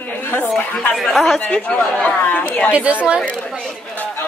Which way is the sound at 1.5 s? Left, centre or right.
Left.